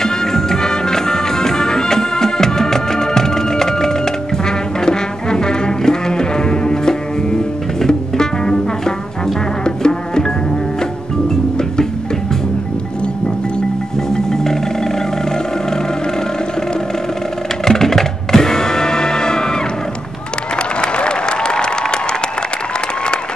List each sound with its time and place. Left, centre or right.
0.0 s music: centre
14.1 s marimba: centre
17.6 s music: centre
20.8 s applause: left